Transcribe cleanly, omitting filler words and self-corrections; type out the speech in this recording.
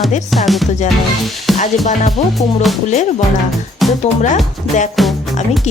তোমাদের স্বাগত জানাই। আজ বানাবো কুমড়ো ফুলের বড়া। তো তোমরা দেখো আমি।